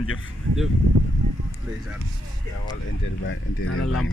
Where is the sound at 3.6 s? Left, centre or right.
Left.